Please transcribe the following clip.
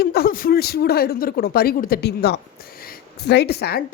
தான் ஃபுல் ஷூடாக இருந்திருக்கணும், பறி கொடுத்த டீம் தான். ரைட்டு.